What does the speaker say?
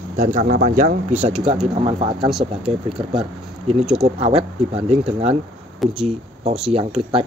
Dan karena panjang bisa juga kita manfaatkan sebagai breaker bar. Ini cukup awet dibanding dengan kunci torsi yang click type.